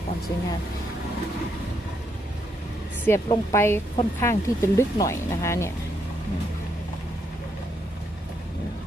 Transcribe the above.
ความสวยงาม เสียบลงไปค่อนข้างที่จะลึกหน่อยนะคะเนี่ย